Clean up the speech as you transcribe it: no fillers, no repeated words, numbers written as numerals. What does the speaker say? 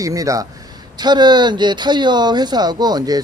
입니다. 차를 이제 타이어 회사하고 이제